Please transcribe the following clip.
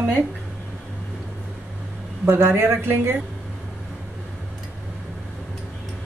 हम एक बघारिया रख लेंगे।